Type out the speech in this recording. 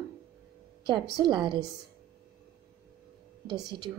capsularis. Decidua.